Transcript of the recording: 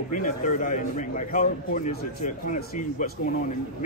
Being a third eye in the ring, like how important is it to kind of see what's going on and